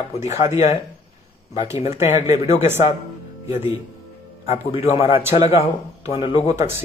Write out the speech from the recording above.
आपको दिखा दिया है। बाकी मिलते हैं अगले वीडियो के साथ। यदि आपको वीडियो हमारा अच्छा लगा हो तो अन्य लोगों तक।